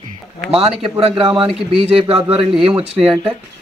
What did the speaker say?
మాణిక్యపురం గ్రామానికి బీజేపీ ఆధ్వర్యంలో ఏం వచ్చినాయి అంటే